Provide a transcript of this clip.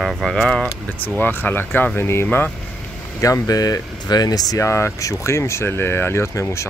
העברה בצורה חלקה ונעימה, גם בתוואי נסיעה קשוחים של עליות ממושכות.